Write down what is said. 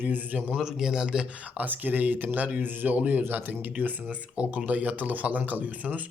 Yüz yüze mi olur? Genelde askeri eğitimler yüz yüze oluyor zaten. Gidiyorsunuz, okulda yatılı falan kalıyorsunuz.